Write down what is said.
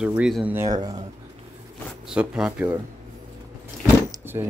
A reason they're so popular. So.